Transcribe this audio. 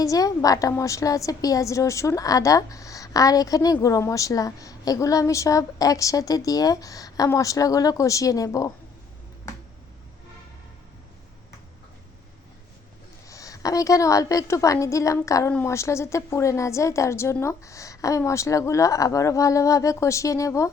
যে বাটা মশলা আছে, পেঁয়াজ, রসুন, আদা আর এখানে গুঁড়ো মশলা, এগুলো আমি সব একসাথে দিয়ে মশলাগুলো কষিয়ে নেব। আমি এখানে অল্প একটু পানি দিলাম, কারণ মশলা যাতে পুড়ে না যায় তার জন্য। আমি মশলাগুলো আবারও ভালোভাবে কষিয়ে নেব।